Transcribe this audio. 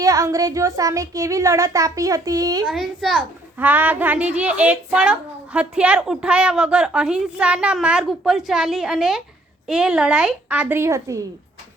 અંગ્રેજો સામે કેવી લડત આપી હતી? અહિંસક. હા, ગાંધીજીએ એક પણ હથિયાર ઉઠાયા વગર અહિંસાના માર્ગ ઉપર ચાલી અને એ લડાઈ આદરી હતી.